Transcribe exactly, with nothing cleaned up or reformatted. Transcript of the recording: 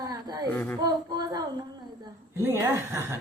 அதான் போக போக தான் ஒன்று ஒன்று இதாகும். இல்லைங்க.